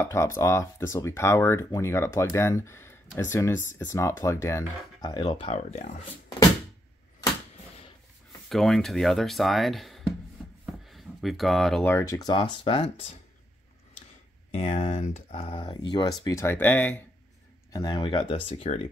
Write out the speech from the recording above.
Laptop's off, this will be powered when you got it plugged in. As soon as it's not plugged in, it'll power down. Going to the other side, we've got a large exhaust vent and USB type A, and then we got the security.